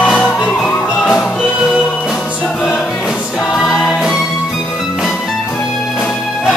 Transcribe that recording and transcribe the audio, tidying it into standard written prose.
Beneath the blue suburban sky.